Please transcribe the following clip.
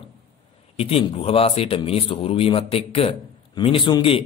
ඉතින් ගෘහවාසයට මිනිස්සු හුරු වීමත් එක්ක මිනිසුන්ගේ